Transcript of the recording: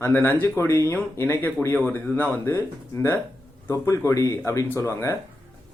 அந்த நஞ்சு கொடியையும் இணைக்கக்கூடிய ஒரு இதுதான் வந்து இந்த தொப்புள் கொடி அப்படின்னு சொல்லுவாங்க.